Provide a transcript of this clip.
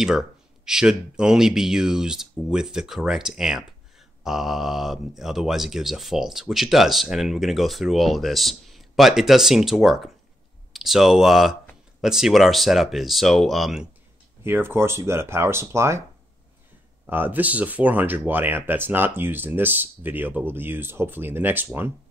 Should only be used with the correct amp. Otherwise it gives a fault, which it does. And then we're going to go through all of this, but it does seem to work. So let's see what our setup is. So here, of course, we've got a power supply. This is a 400 watt amp that's not used in this video, but will be used hopefully in the next one.